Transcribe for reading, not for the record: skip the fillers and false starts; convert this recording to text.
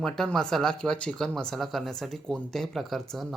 Mutton मसाला किंवा chicken मसाला करण्यासाठी कोणत्याही प्रकारचं.